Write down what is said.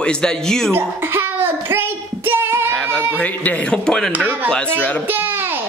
Is that you have a great day. Have a great day. Don't point a Nerf blaster at him. Day.